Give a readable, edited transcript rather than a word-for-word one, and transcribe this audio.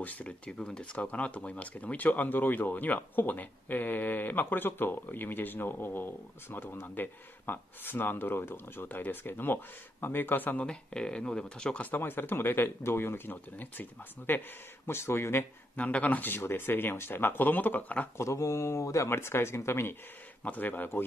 止するっていう部分で使うかなと思いますけども、一応 Android にはほぼね、これちょっと弓デジのスマートフォンなんで、素の Android の状態ですけれども、メーカーさんのね、のでも多少カスタマイズされても大体同様の機能っていうのはね、ついてますので、もしそういうね、何らかの事情で制限をしたい、子供とかかな、子供であんまり使いすぎのために、例えば5